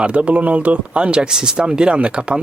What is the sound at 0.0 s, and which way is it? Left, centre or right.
Speech, right.